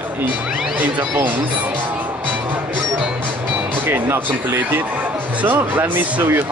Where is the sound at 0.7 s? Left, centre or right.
Right.